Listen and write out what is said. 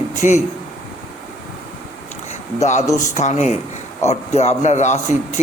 ঠিক দ্বাদশ স্থানে, অর্থাৎ আপনার রাশির ঠিক।